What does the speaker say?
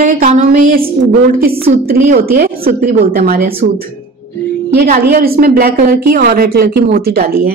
कानों में ये गोल्ड की सुतली होती है, सुतली बोलते हैं हमारे यहाँ, सूत, ये डाली है और इसमें ब्लैक कलर की और रेड कलर की मोती डाली है।